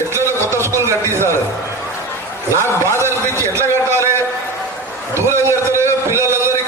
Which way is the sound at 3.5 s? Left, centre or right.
Right.